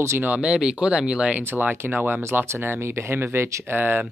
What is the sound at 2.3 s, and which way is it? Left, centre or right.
Speech, right.